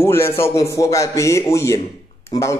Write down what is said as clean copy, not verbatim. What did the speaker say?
Ou lè sa w gon frè w pral peye OIM. M pa konn.